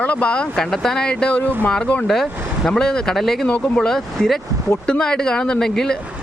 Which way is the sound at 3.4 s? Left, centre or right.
Left.